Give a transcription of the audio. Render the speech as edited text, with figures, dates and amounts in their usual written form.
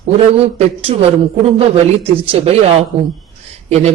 உறவு பெற்று வரும் குடும்ப வழி திருச்சபை ஆகும். எனவே.